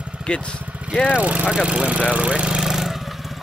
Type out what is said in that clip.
Gets, yeah, well, I got the limbs out of the way.